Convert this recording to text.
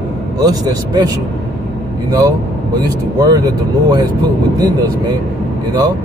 us that's special, you know, but it's the word that the Lord has put within us, man, you know.